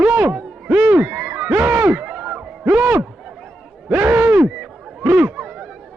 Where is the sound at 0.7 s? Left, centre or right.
Right.